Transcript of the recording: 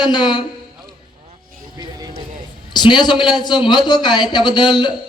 त्यांना स्नेहसंमेलनाचं महत्त्व काय त्याबद्दल.